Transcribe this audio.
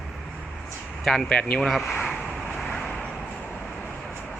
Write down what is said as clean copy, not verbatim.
จาน 8 นิ้วนะครับ